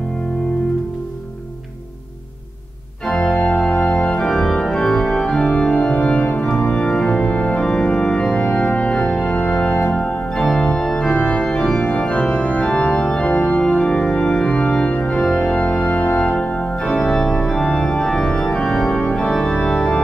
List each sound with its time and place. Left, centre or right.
3.1 s organ: centre
3.3 s organ: centre
11.1 s organ: left
11.4 s organ: centre
11.8 s organ: left
13.3 s organ: left; by 20.0 s centre